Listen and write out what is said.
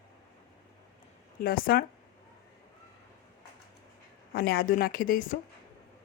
લસણ અને આદું નાખી દઈશું.